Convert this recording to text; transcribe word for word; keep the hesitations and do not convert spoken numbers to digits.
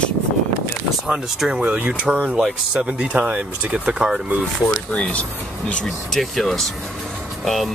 Fluid. And this Honda steering wheel, you turn like seventy times to get the car to move four degrees. It is ridiculous. Um,